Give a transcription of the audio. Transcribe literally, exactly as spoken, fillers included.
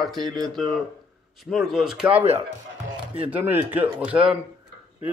Lagt i lite smörgåskaviar. Inte mycket. Och sen.